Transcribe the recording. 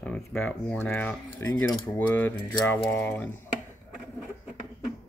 So it's about worn out. So you can get them for wood and drywall and.